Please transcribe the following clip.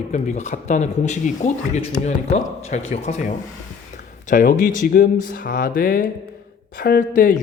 익변비가 같다는 공식이 있고 되게 중요하니까 잘 기억하세요. 자, 여기 지금 4대 8대